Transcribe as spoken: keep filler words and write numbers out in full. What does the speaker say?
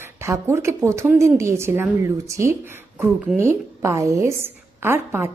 ঠাকুরকে প্রথম দিন দিয়েছিলাম লুচি, ঘুগনি, পায়েস আর পাঁচ।